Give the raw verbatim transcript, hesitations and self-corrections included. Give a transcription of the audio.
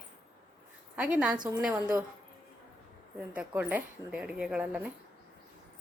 ಹಾಗೆ ನಾನು ಸುಮ್ಮನೆ ಒಂದು ಇದನ್ನು ತಕ್ಕೊಂಡೆ ನೋಡಿ ಅಡುಗೆಗಳೆಲ್ಲನೇ.